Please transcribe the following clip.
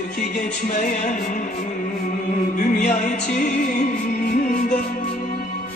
Ki geçmeyen dünya içinde.